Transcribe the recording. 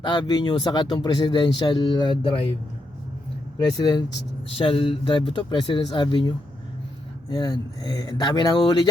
Avenue sa katong Presidential Drive. Presidential Drive ito, President's Avenue. Ayan. Eh, ang dami nang huli.